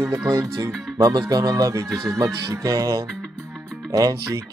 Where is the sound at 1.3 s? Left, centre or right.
Right.